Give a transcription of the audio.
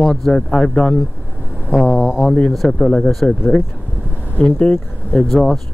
Mods that I've done on the Interceptor, like I said, right? Intake, exhaust,